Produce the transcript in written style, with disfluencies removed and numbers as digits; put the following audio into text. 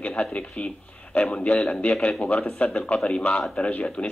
هاتريك في مونديال الأندية، كانت مباراة السد القطري مع الترجي التونسي.